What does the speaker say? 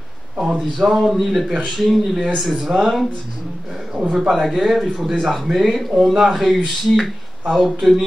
En disant ni les Pershing, ni les SS-20, on ne veut pas la guerre, il faut désarmer. On a réussi à obtenir.